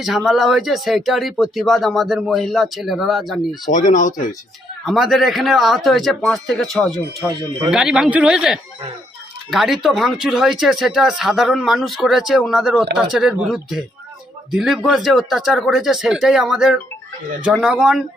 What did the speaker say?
ঝামেলা হয়েছে, সেইটারই প্রতিবাদ আমাদের মহিলা ছেলেরা জানিয়েছে। কজন আহত হয়েছে? আমাদের এখানে আহত হয়েছে 5 থেকে 6 জন, 6 জন। গাড়ি ভাঙচুর হয়েছে? গাড়ি তো ভাঙচুর হয়েছে, সেটা সাধারণ মানুষ করেছে ওনাদের অত্যাচারের বিরুদ্ধে। দিলীপ ঘোষ যে অত্যাচার করেছে সেটাই আমাদের জনগণ।